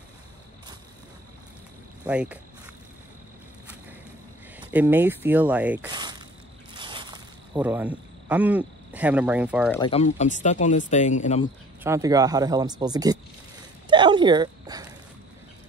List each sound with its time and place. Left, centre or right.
2.0 s speech: centre
4.6 s speech: centre
5.9 s mechanisms: centre
6.8 s a sound: centre
7.5 s speech: centre
9.7 s speech: centre
11.8 s speech: centre
13.8 s a sound: centre